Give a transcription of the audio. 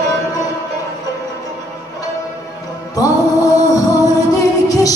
Bahar.